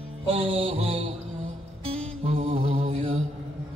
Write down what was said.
Oh, oh, yeah.